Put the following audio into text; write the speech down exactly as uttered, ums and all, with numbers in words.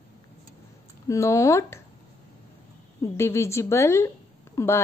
Not divisible by.